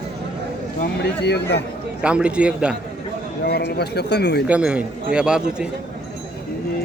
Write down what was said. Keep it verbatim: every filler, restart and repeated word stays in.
तांबडीची एकदा. तांबडीची एकदा. व्यवहाराला बसल्यावर कमी होईल. कमी होईल. या बाजूची?